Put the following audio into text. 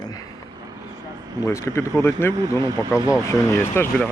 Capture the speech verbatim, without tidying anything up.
Близько підходити не буду, ну, показав, що він є. Теж біля.